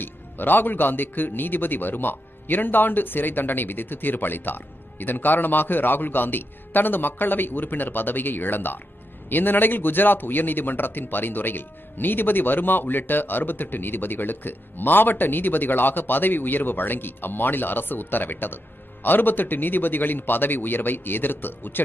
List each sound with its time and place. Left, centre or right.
0.0 s a man's voice: left